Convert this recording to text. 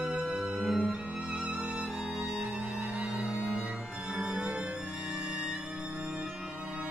(no speech)